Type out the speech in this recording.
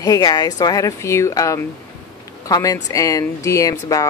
Hey guys, so I had a few comments and DMs about